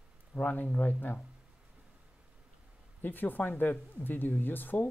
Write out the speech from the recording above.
running right now. If you find that video useful,